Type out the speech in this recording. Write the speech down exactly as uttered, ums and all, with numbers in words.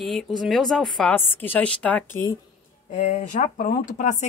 E os meus alfaces que já está aqui, é, já pronto para ser.